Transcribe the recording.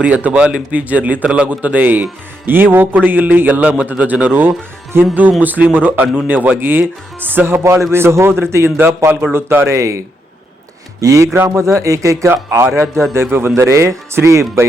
ಅಥವಾ ಲಿಂಪಿ ಜರ್ಲಿ ತರಲಾಗುತ್ತದೆ. ಈ ಓಕುಳಿಯಲ್ಲಿ ಎಲ್ಲ ಮತದ ಜನರು, ಹಿಂದೂ ಮುಸ್ಲಿಮರು ಅನ್ಯೋನ್ಯವಾಗಿ ಸಹಬಾಳ್ವೆ ಸಹೋದರತೆಯಿಂದ ಪಾಲ್ಗೊಳ್ಳುತ್ತಾರೆ. ಈ ಗ್ರಾಮದ ಏಕೈಕ ಆರಾಧ್ಯ ದೈವವೆಂದರೆ ಶ್ರೀ.